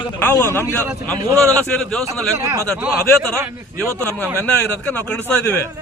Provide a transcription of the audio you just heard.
ನಾವು ನಮ್ಗೆ ನಮ್ಮ ಊರವರೆಲ್ಲ ಸೇರಿ ದೇವಸ್ಥಾನದಲ್ಲಿ ಹೆಂಗ್ ಕೂತ್ ಮಾತಾಡ್ತೀವೋ ಅದೇ ತರ ಇವತ್ತು ನಮ್ಗೆ ಅನ್ಯಾಯ ಇರೋದಕ್ಕೆ ನಾವು ಖಂಡಿಸ್ತಾ ಇದೀವಿ.